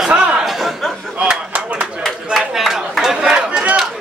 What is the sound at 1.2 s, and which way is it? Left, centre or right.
Speech, centre.